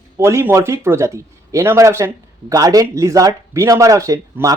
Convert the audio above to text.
Polymorphic প্রজাতি? A number option garden lizard, B number option.